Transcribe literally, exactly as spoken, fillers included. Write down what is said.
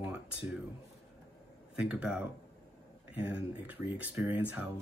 Want to think about and re-experience how.